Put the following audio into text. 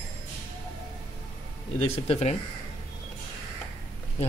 ये देख सकते हैं फ्रेंड।